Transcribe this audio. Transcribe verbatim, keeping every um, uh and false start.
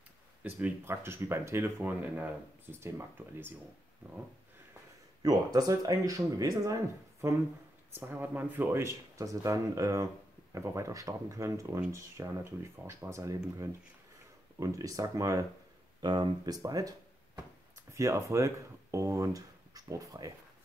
Ist wie, praktisch wie beim Telefon in der Systemaktualisierung. Ja. Ja, das soll es eigentlich schon gewesen sein vom Zweiradmann für euch, dass ihr dann äh, einfach weiter starten könnt und ja natürlich Fahrspaß erleben könnt. Und ich sag mal, ähm, bis bald, viel Erfolg und sportfrei.